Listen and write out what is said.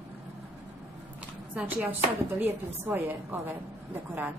Znači, ja ću sada da lijepim svoje ove dekoracije.